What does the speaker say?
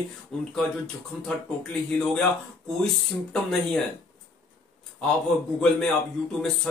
उनका जो जख्म था टोटली हील हो गया, कोई सिम्टम नहीं है। आप गूगल में, आप यूट्यूब में।